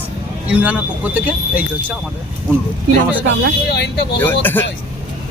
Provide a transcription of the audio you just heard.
ইউনিয়নের পক্ষ থেকে এই হচ্ছে আমাদের অনুরোধ। কি নাম নমস্কার। আপনার?